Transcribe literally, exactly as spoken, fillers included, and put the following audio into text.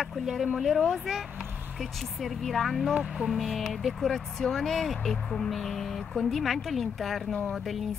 Raccoglieremo le rose che ci serviranno come decorazione e come condimento all'interno dell'insalata.